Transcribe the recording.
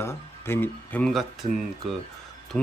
뱀 같은 그.